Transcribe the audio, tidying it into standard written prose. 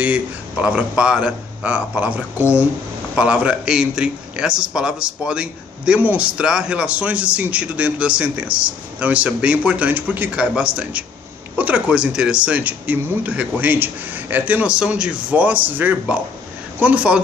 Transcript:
A palavra para, a palavra com, a palavra entre. Essas palavras podem demonstrar relações de sentido dentro das sentenças. Então isso é bem importante porque cai bastante. Outra coisa interessante e muito recorrente é ter noção de voz verbal. Quando falo